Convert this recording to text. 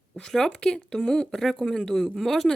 у шльопки, тому рекомендую. Можна.